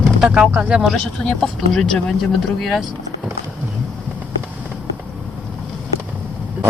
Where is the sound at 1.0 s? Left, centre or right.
Centre.